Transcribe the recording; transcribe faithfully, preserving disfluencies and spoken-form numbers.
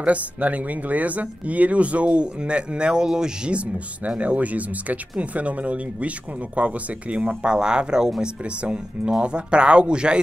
Na língua inglesa, e ele usou ne neologismos, né? Neologismos, que é tipo um fenômeno linguístico no qual você cria uma palavra ou uma expressão nova para algo já.